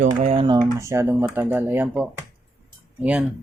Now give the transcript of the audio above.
Kaya ano, masyadong matagal. Ayan po. Ayan.